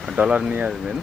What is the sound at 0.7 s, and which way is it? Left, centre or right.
Speech, centre.